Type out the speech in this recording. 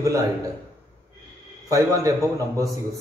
ആയിട്ട് 5 and above numbers use.